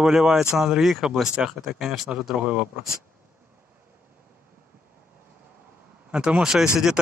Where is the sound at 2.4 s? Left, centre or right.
Centre.